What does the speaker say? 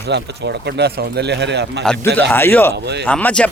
అంత చూడకుండా సౌందర్యలహరి అమ్మ అద్భుతం. అయ్యో అమ్మ.